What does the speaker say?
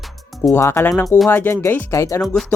Kuha ka lang ng kuha dyan guys, kahit anong gusto.